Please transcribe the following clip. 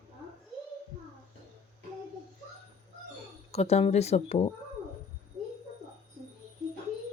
ಕೊತ್ತಂಬರಿ ಸೊಪ್ಪು.